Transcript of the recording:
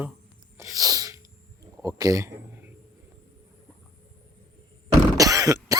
Okay.